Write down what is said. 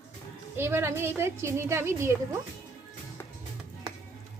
এবার আমি এইবার চিনিটা আমি দিয়ে দেবো।